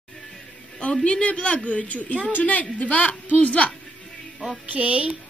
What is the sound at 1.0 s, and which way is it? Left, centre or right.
A woman's voice, left.